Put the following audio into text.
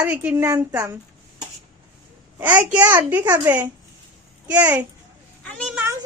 আরে কিনে আনতাম। এই কে আড্ডি খাবে? কে? আমি মাংস।